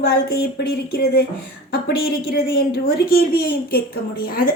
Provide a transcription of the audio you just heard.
வாழ்க்கை எப்படி இருக்கிறது, அப்படி இருக்கிறது என்று ஒரு கேள்வியையும் கேட்க முடியாது.